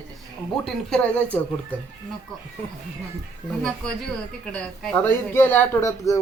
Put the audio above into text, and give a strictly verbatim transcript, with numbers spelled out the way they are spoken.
बोटीने फिरायला जायचं कुठं? नको नको, जीव तिकडं काय. आता इथं गेल्या आठवड्यात.